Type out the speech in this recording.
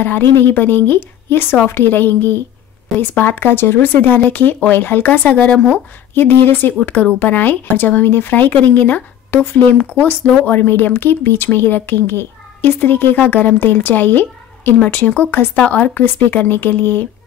करारी नहीं बनेंगी, ये सॉफ्ट ही रहेंगी। तो इस बात का ज़रूर से ध्यान रखिए, ऑयल हल्का सा गर्म हो, ये धीरे से उठकर ऊपर आए। और जब हम इन्हें फ्राई करेंगे ना तो फ्लेम को स्लो और मीडियम के बीच में ही रखेंगे। इस तरीके का गर्म तेल चाहिए इन मठरियों को खस्ता और क्रिस्पी करने के लिए।